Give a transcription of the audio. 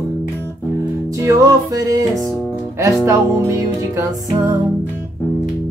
Te ofereço esta humilde canção.